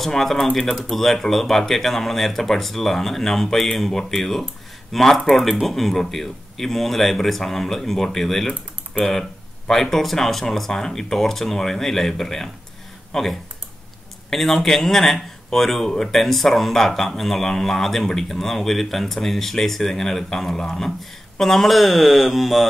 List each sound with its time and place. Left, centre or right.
0.0 s speech: centre
0.5 s speech: centre
0.7 s speech: centre
9.7 s speech: centre